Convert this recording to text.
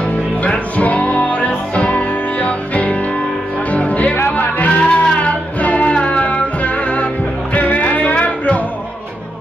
Men svaret som jag fick, det var allt annat än bra.